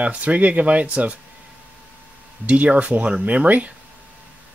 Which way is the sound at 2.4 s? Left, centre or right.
Right.